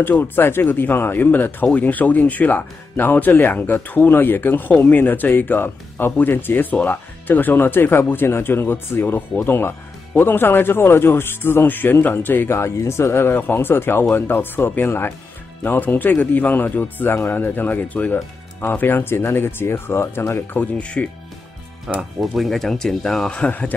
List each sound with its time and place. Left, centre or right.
0.0 s speech: left
20.7 s speech: centre
21.9 s speech: centre